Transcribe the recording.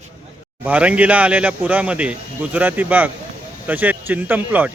भारंगीला आलेल्या पुरामध्ये गुजराती बाग तसेच चिंतम प्लॉट.